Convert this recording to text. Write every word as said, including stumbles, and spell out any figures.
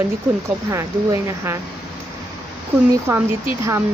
ที่คุณคบหาด้วยนะคะ คุณมีความยุติธรรม